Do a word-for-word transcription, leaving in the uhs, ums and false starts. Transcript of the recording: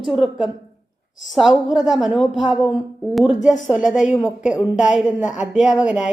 ചുറുക്കും സൗഹൃദ മനോഭാവവും ഊർജസ്വലതയുമൊക്കെ ഉണ്ടായിരുന്ന അധ്യാപകനായി.